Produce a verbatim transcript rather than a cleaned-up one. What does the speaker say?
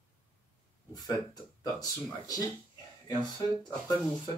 Vous faites Tatsumaki, et en fait, après vous faites